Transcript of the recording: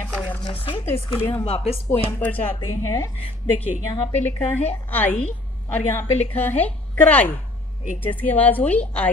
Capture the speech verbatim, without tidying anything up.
Poem में से, तो इसके लिए हम वापस पोएम पर जाते हैं। देखिए यहाँ पे लिखा है आई और यहाँ पे लिखा है क्राई, एक जैसी आवाज़ हुई आई।